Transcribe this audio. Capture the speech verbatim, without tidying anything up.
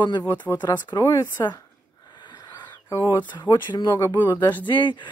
Он и вот-вот раскроется. Вот, очень много было дождей.